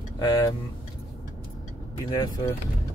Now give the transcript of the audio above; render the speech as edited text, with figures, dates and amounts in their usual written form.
Been there for